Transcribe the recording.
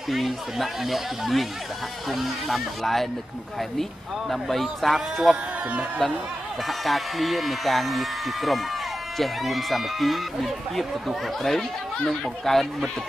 ពីសំណាក់អ្នកជំនាញសហគមន៍ដាំបន្លែនៅក្នុងខេត្តនេះ ដើម្បីផ្សារភ្ជាប់ចំណេះដឹង សហការគ្នានៃការងារជាក្រុម ចេះរួមសាមគ្គី មានភាពទទួលខុសត្រូវ និងបង្កើនមិត្ត។